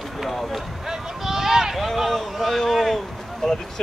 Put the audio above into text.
Hrajou, hrajou. Ale.